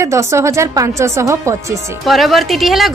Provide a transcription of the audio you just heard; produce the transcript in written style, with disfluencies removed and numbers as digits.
10,525। ପରବର୍ତ୍ତୀଟି ହେଲା।